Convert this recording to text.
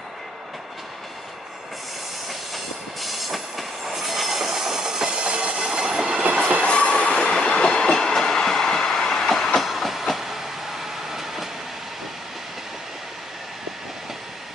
(no speech)